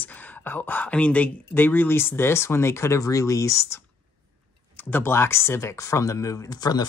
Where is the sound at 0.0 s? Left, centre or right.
Left.